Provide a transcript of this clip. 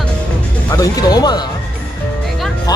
아, 너 인기 너무 많아. 내가?